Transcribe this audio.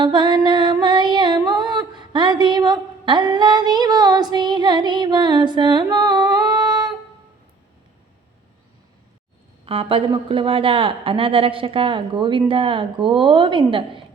బృందావనమయము అదివో అల్లదివో శ్రీహరివాసము. ఆపద మొక్కులవాడ అనాథ రక్షక గోవింద గోవింద.